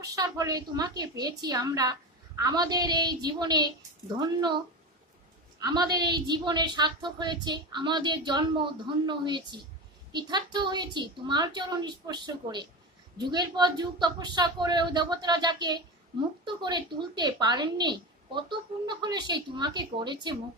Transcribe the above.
তপস্যার ফলে তোমাকে পেয়েছি আমরা। আমাদের এই জীবনে ধন্য, আমাদের এই জীবনে সার্থক হয়েছে, আমাদের জন্ম ধন্য হয়েছি, কৃতার্থ হয়েছি তোমার চরণ স্পর্শ করে। যুগের পর যুগ তপস্যা করেও দেবতারা যাকে মুক্ত করে তুলতে পারেননি, কত পুণ্য ফলে সেই তোমাকে করেছে মুক্ত।